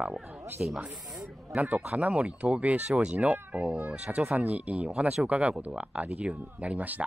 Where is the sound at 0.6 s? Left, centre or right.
Centre.